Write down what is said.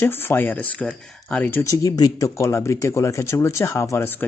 পাই আর square. আর এটা হচ্ছে কি বৃত্তকলা, বৃত্তকলার ক্ষেত্রফল হচ্ছে হাফ আর স্কোয়ার।